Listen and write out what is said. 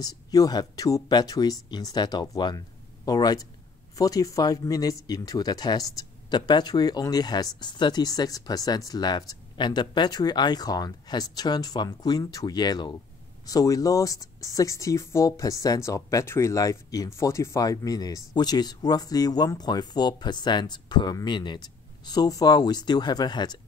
You have two batteries instead of one. Alright, 45 minutes into the test, the battery only has 36% left and the battery icon has turned from green to yellow. So we lost 64% of battery life in 45 minutes, which is roughly 1.4% per minute. So far, we still haven't had